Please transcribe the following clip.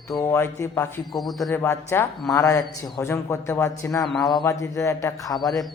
তো হয়তো পাখি কবুতরের বাচ্চা মারা যাচ্ছে, হজম করতে পারছে না। মা বাবা যেটা একটা খাবারের।